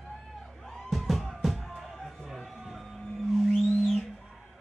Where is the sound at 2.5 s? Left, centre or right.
Centre.